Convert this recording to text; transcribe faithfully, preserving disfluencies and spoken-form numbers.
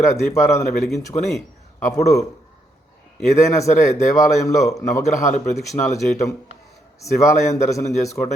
దీపారాధన వెలిగించుకొని అప్పుడు ఏదైనా సరే దేవాలయంలో నవగ్రహాలు ప్రదక్షిణాలు చేయటం, శివాలయం దర్శనం చేసుకోవటం.